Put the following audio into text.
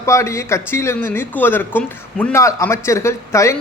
எடப்பாடியை கட்சியிலிருந்து நீக்குவதற்கும் முன்னாள் அமைச்சர்கள் தயங்க.